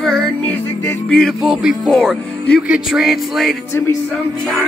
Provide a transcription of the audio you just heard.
Heard music this beautiful before. You could translate it to me sometime.